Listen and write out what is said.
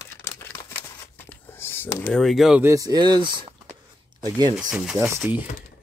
So there we go. This is, again, it's some dusty.